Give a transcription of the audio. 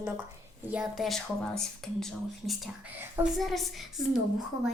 Я теж ховалася в крінжових місцях, але зараз знову ховаюся.